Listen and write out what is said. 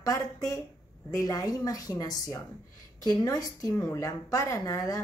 Parte de la imaginación, que no estimulan para nada.